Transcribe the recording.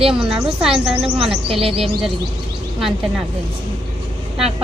ఏమున్నాడు, సాయంత్రానికి మనకు తెలియదు ఏం జరిగింది, అంతే నాకు తెలిసింది. నాకు.